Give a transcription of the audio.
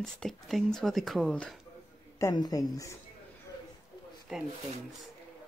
Stick things, what are they called? Them things. Them things.